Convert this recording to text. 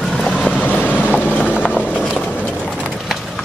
(no speech)